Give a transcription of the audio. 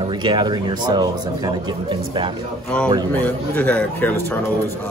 Regathering yourselves and kind of getting things back where you were. We just had careless turnovers.